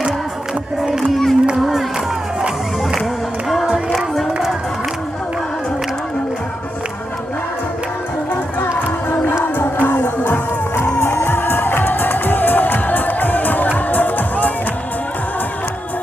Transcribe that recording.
Україна.